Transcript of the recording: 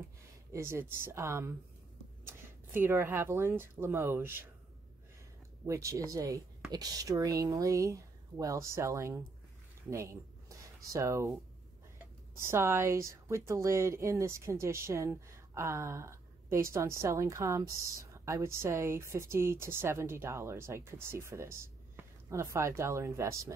Is it's Theodore Haviland Limoges, which is a extremely well-selling name. So size with the lid in this condition, based on selling comps, I would say $50 to $70 I could see for this on a $5 investment.